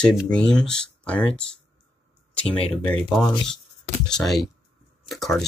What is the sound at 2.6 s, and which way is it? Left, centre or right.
Speech, left.